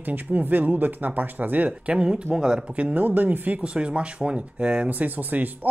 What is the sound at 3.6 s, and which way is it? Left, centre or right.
Speech, right.